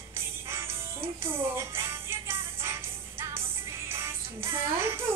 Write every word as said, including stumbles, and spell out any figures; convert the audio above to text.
Pretty cool. Some kind of cool.